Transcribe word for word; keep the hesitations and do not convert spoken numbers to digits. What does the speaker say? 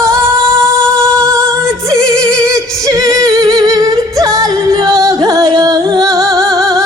어디쯤 달려가야.